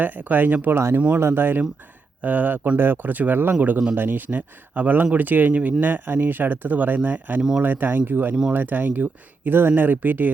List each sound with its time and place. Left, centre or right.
0.0 s speech: right
0.7 s speech: right
1.2 s speech: right